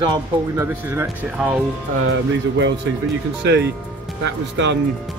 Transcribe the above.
Example, you know, this is an exit hole, these are weld seams, but you can see that was done.